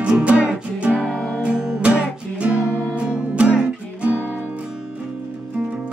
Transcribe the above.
Work it out, work it out, work it out.